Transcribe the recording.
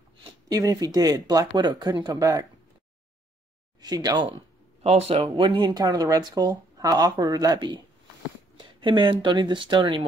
Even if he did, Black Widow couldn't come back. She gone. Also, wouldn't he encounter the Red Skull? How awkward would that be? Hey man, don't need this stone anymore.